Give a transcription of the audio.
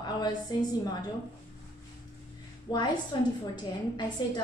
Our sensing module. Why is 2410? I set